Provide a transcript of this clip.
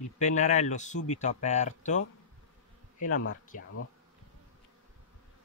Il pennarello subito aperto e la marchiamo.